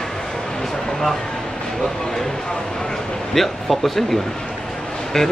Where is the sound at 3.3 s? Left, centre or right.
Centre.